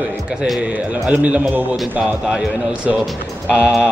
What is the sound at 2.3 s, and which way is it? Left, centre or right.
Speech, centre.